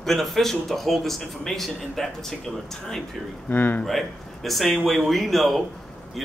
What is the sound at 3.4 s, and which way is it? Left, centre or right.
Speech, left.